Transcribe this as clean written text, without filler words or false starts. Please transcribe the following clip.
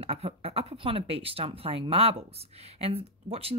Up upon a beech stump playing marbles and watching.